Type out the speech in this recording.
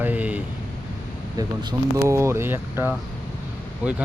দেখুন সুন্দর এই একটা ওইখানে।